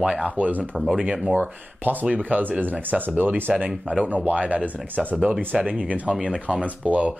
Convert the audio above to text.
Why Apple isn't promoting it more, possibly because it is an accessibility setting. I don't know why that is an accessibility setting. You can tell me in the comments below.